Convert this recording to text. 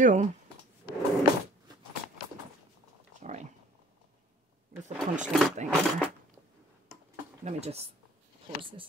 Do. All right. With the punch down thing here. Let me just pause this.